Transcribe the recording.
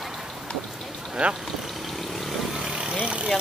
แล้ว นี่ยัง